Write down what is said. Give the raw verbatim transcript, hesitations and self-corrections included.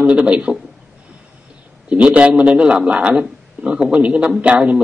Cho tới bảy phút. Thì nghĩa trang bên đây nó làm lạ lắm, nó không có những cái nấm cao như mình.